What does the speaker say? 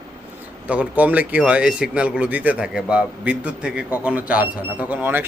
তখন কমলে কি হয়, এই সিগন্যালগুলো দিতে থাকে বা বিদ্যুৎ থেকে কখনো চার্জ হয় না। তখন অনেক।